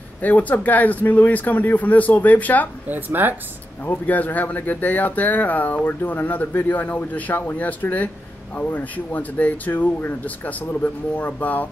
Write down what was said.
Hey, what's up, guys? It's me, Luis, coming to you from this old vape shop. And it's Max. I hope you guys are having a good day out there. We're doing another video. I know we just shot one yesterday. We're going to shoot one today, too. We're going to discuss a little bit more about